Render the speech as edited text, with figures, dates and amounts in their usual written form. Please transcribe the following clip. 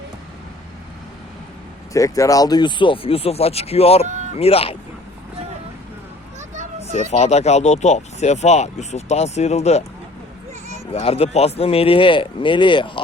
Tekrar aldı Yusuf. Yusuf'la çıkıyor Miray. Sefa'da kaldı o top. Sefa Yusuf'tan sıyrıldı. Verdi pasını Melih'e. Melih.